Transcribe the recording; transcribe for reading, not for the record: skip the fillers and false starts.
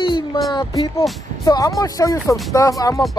My people. So I'm gonna show you some stuff I'm about.